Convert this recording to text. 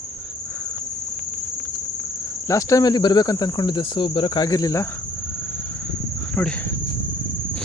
Last ಟೈಮಲ್ಲಿ ಬರಬೇಕಂತ ಅಂದ್ಕೊಂಡಿದ್ದೆ, ಸೊ ಬರೋಕ್ಕಾಗಿರಲಿಲ್ಲ ನೋಡಿ.